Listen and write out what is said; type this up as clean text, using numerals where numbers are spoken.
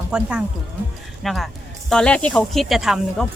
ค่อนข้างสูงนะคะ ตอนแรกที่เขาคิดจะทำก็